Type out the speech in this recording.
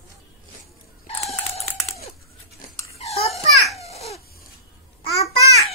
Papa. Papa.